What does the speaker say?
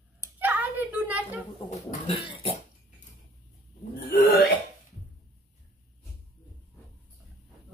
Yeah, I didn't do nothing.